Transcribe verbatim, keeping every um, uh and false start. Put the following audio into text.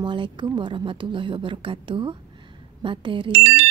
Assalamualaikum warahmatullahi wabarakatuh. Materi.